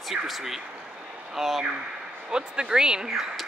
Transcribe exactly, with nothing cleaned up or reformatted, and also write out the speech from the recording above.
Super sweet. Um, What's the green?